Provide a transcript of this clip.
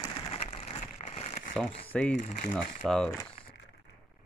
São 6 dinossauros.